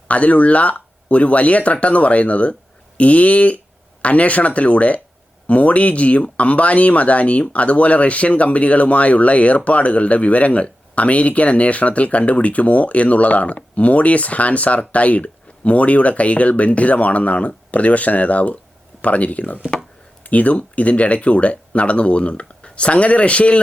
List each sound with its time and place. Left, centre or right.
0.1 s speech: left